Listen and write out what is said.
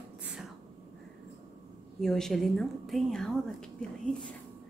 Futsal. E hoje ele não tem aula, que beleza.